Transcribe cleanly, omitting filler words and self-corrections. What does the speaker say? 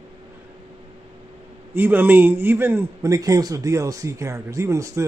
Even, I mean, even when it came to the DLC characters, even still.